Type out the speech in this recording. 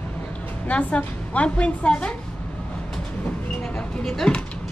Nasa 1.7? Calculator.